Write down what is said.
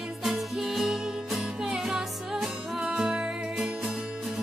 That's keeping us apart.